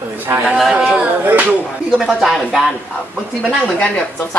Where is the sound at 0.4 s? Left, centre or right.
Centre.